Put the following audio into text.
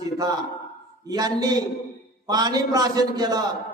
सीता यांनी पाणी प्राशन केलं.